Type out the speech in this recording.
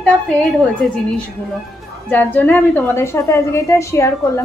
Fade হয়েছে জিনিসগুলো, যার জন্য আমি তোমাদের সাথে আজকে এটা শেয়ার করলাম।